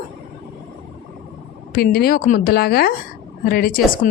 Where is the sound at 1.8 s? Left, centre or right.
Left.